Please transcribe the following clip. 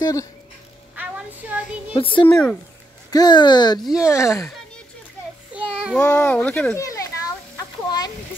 I want to show the What's Samir? Good, yeah. Yeah. Wow, look at it. Now a corn.